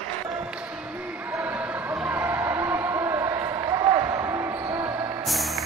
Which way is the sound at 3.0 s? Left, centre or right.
Right.